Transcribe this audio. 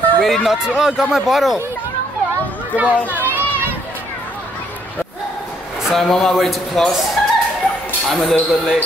Ready not to. Oh, I got my bottle. Goodbye. So I'm on my way to class. I'm a little bit late.